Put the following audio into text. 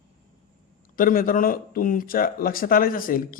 तर मित्रांनो, तुमच्या लक्षात आलेच असेल की.